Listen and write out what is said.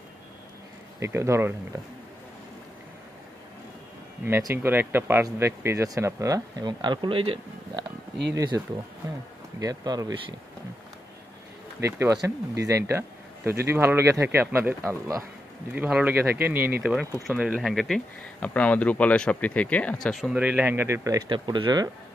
দেখতে ধরো লেহেঙ্গাটা ম্যাচিং করে একটা পার্স ব্যাগ পেয়ে যাচ্ছেন আপনারা। এবং আর কোনো এই যে ই রয়েছে তো, হ্যাঁ গ্যাপ তো আরও বেশি। দেখতে পাচ্ছেন ডিজাইনটা। তো যদি ভালো লেগে থাকে আপনাদের, আল্লাহ, যদি ভালো লেগে থাকে নিয়ে নিতে পারেন খুব সুন্দর এই লেহেঙ্গাটি আপনারা আমাদের রূপালয় শপটি থেকে। আচ্ছা, সুন্দর এই লেহেঙ্গাটির প্রাইসটা পড়ে যাবে।